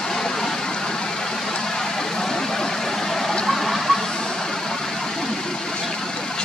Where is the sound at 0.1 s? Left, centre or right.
Centre.